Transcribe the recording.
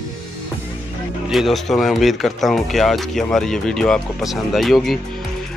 जी दोस्तों, मैं उम्मीद करता हूँ कि आज की हमारी ये वीडियो आपको पसंद आई होगी।